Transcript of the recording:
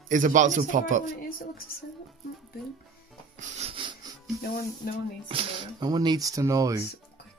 Is about to pop up. It is. It looks the same. No one needs to know. No one needs to know.